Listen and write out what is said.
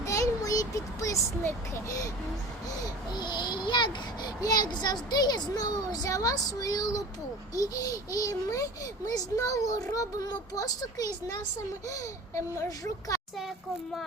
День, мої підписники. Як завжди, я знову взяла свою лупу. І ми знову робимо пошуки з нашими жуками. Це команда.